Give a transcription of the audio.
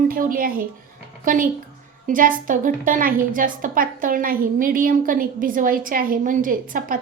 ठेवली आहे. कणिक जास्त घट्ट नाही, जास्त पातळ नाही, मीडियम कणिक भिजवायचे आहे, म्हणजे चपाती.